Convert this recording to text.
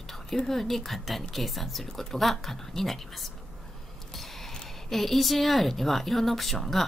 というふうに簡単に計算することが可能になります。EGR にはいろんなオプションが